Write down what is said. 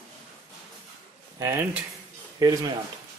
And here is my aunt.